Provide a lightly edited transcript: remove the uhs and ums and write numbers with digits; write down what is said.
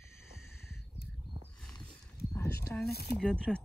Ástál neki gödröt?